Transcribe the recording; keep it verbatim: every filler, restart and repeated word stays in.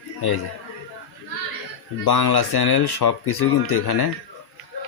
এই যে বাংলা চ্যানেল সব কিছুই কিন্তু এখানে।